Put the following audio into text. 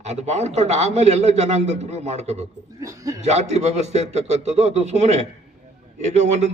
ಅದು ಮಾಡ್ಕೊಂಡು ಆಮೇಲೆ ಎಲ್ಲ ಜನಾಂಗದ ಮಾಡ್ಕೋಬೇಕು. ಜಾತಿ ವ್ಯವಸ್ಥೆ ಅಂತಕ್ಕಂಥದ್ದು ಅದು ಸುಮ್ಮನೆ ಈಗ ಒಂದೊಂದು.